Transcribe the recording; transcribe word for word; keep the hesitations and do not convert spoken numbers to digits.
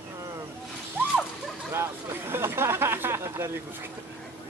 Одна лягушка.